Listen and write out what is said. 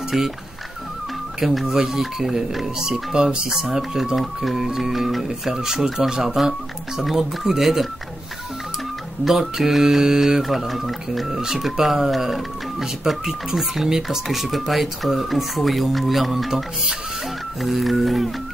Comme vous voyez que c'est pas aussi simple donc de faire les choses dans le jardin, ça demande beaucoup d'aide. Donc voilà, donc j'ai pas pu tout filmer parce que je peux pas être au four et au moulin en même temps.